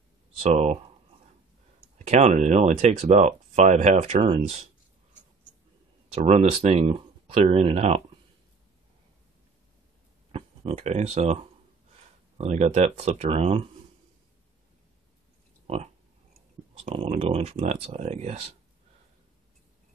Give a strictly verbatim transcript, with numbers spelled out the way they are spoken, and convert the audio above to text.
So I counted it, it only takes about five half turns to run this thing clear in and out. Okay, so then I got that flipped around. Well, I don't want to go in from that side, I guess.